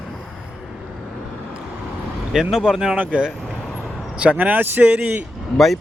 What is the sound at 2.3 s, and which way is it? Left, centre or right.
Speech, centre.